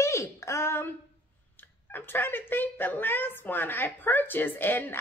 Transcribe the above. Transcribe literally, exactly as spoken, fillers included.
Cheap. Um, I'm trying to think the last one I purchased, and